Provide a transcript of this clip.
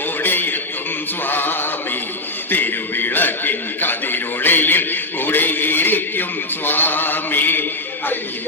ഓടിയെത്തും സ്വാമി, തിരുവിളക്കിൻ കതിരൊളിയിൽ കുടിയിരിക്കും സ്വാമി.